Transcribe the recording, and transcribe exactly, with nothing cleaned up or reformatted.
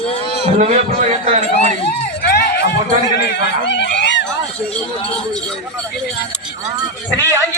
నువ్వెప్పుడు ఎక్కడ వెనకబడి ఆ పొట్టానికి. శ్రీ.